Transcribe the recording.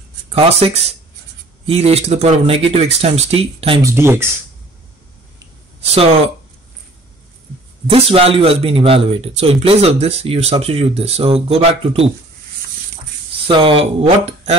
Cos x e raised to the power of negative x times t times dx. So this value has been evaluated. So in place of this, you substitute this. So go back to 2. So what